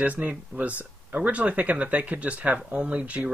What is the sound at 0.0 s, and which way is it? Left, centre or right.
Speech, right.